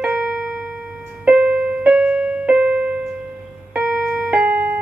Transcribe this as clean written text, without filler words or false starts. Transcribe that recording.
(no speech)